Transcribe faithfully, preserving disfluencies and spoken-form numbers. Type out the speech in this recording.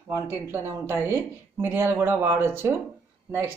వంటింట్లోనే ఉంటాయి. మిరియాలు కూడా వాడచ్చు. నెక్స్ట్.